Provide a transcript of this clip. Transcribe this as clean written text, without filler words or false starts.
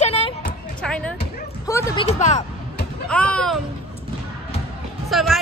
Your name? China. Who is the biggest Bob? Somebody.